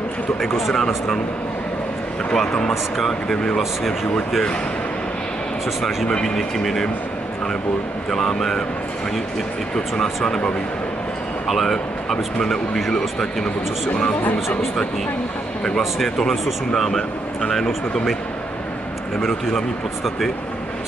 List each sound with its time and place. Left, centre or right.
0.7 s speech: centre
2.3 s speech: centre
5.8 s speech: centre
6.2 s speech: centre
8.1 s speech: centre
9.8 s speech: centre
11.4 s speech: centre
11.7 s speech: centre
16.7 s speech: centre